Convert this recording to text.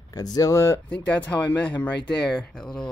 Godzilla. I think that's how I met him right there. That little